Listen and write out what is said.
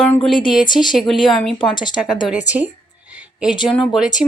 উপকরণগুলি দিয়েছি সেগুলিও আমি 50 টাকা ধরেছি। এর জন্য বলেছি।